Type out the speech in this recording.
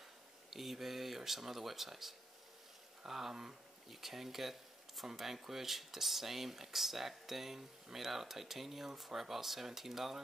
eBay or some other websites. You can get from Vanquish the same exact thing made out of titanium for about $17.